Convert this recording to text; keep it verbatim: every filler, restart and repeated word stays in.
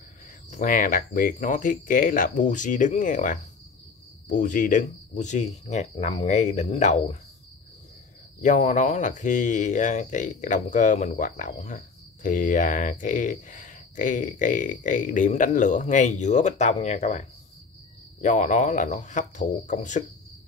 Và đặc biệt nó thiết kế là buji đứng nha các bạn, buji đứng, buji nghe, nằm ngay đỉnh đầu. Do đó là khi cái, cái động cơ mình hoạt động ha, thì cái cái cái cái điểm đánh lửa ngay giữa bê tông nha các bạn. Do đó là nó hấp thụ công suất.